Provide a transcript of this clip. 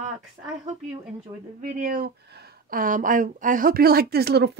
I hope you enjoyed the video. I hope you like this little